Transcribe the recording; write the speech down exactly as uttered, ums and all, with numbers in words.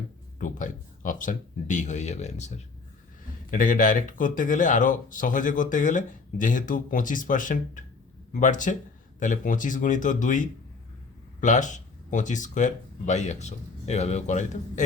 Two five, option D হয়ে যাবে answer. এটাকে ডাইরেক্ট করতে গেলে, আরও সহজে করতে গেলে, যেহেতু পঁচিশ পার্সেন্ট বাড়ছে, তাহলে পঁচিশ গুণিত দুই প্লাস পঁচিশ স্কোয়ার বাই একশো, এভাবেও করা যেত।